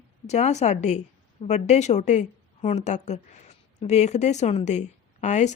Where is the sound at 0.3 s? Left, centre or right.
Left.